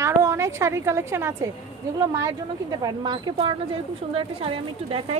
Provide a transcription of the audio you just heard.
আরও অনেক শাড়ির কালেকশন আছে যেগুলো মায়ের জন্য কিনতে পারেন। মাকে পরানো যেরকম সুন্দর একটা শাড়ি আমি একটু দেখাই।